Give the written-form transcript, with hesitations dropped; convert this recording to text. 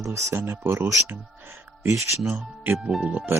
Непорушним вічно і було.